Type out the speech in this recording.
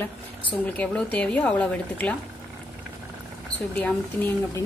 So உங்களுக்கு எவ்வளோ தேவையோ அவ்வளோ எடுத்துக்கலாம். ஸோ இப்படி அமுத்தினீங்க அப்படின்னா.